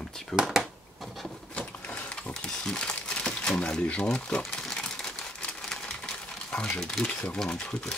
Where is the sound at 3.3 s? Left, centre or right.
Centre.